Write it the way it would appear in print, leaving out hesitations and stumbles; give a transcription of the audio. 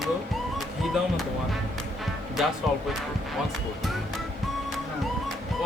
ঘি দাও না তোমার, জাস্ট অল্প একটু, ওয়ান স্পুন। না।